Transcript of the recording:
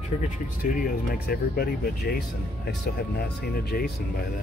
Trick or Treat Studios makes everybody but Jason. I still have not seen a Jason by them.